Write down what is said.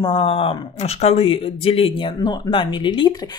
шкалы деления, но на миллилитры.